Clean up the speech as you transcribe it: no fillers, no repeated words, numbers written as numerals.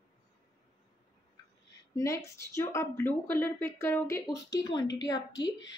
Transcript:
next जो आप blue colour pick करोगे उसकी क्वांटिटी आपकी